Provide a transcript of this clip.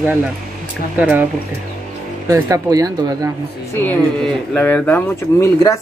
La suscriptora, porque los está apoyando, ¿verdad? Sí, la verdad, mucho, mil gracias.